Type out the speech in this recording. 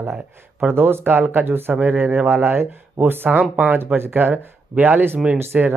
है। प्रदोष काल का जो समय रहने वाला है वो शाम 5:42 से।